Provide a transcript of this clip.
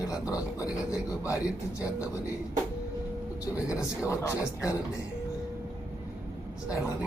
అందరూ వస్తున్నారు కదా, ఎక్కువ భారీ ఎత్తున చేద్దామని కొంచెం విగరస్గా వర్క్ చేస్తున్నానండి. సడన్గా.